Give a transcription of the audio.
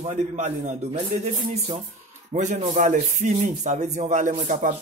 Depi m ale nan domèn de definisyon, mwen jwenn yon valè fini. Sa vle di yon valè mwen kapab.